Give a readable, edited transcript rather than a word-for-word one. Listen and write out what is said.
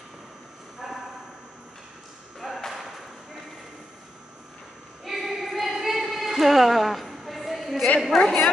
Up. Up. Here. Here, here, come in, come in, come in. You said whoops. Good for him.